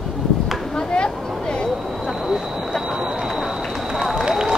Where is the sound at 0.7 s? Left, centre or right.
Left.